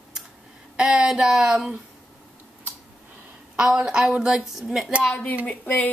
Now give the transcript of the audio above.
And I would like to, that would be made.